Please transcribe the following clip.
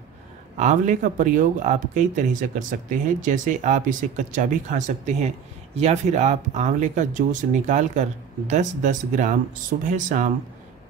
आंवले का प्रयोग आप कई तरह से कर सकते हैं, जैसे आप इसे कच्चा भी खा सकते हैं या फिर आप आंवले का जूस निकाल कर 10-10 ग्राम सुबह शाम।